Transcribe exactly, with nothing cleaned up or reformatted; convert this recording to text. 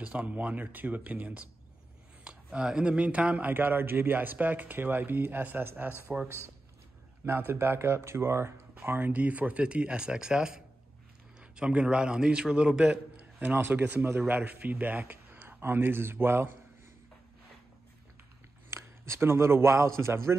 Just on one or two opinions. Uh, in the meantime, I got our J B I Spec K Y B S S S forks mounted back up to our R and D four fifty S X F. So I'm gonna ride on these for a little bit and also get some other rider feedback on these as well. It's been a little while since I've ridden.